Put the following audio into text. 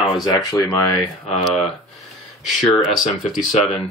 Is actually my Shure SM57.